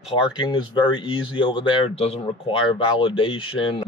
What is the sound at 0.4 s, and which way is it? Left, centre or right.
Speech, centre.